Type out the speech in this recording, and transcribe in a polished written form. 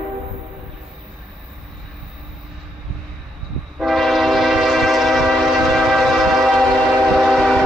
(no speech)